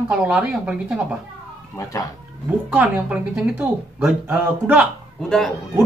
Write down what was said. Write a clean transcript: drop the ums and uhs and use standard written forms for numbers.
Kalau lari yang paling kencang apa? Macan. Bukan, yang paling kencang itu kuda. Kuda.